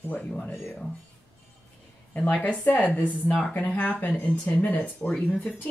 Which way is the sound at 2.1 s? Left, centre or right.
Left.